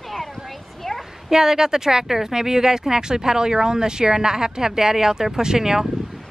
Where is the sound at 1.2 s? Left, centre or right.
Centre.